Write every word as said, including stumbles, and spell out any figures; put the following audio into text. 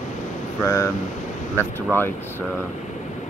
From left to right, so.